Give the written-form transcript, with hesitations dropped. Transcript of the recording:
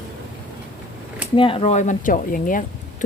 เนี่ยรอยมันเจาะอย่างเงี้ย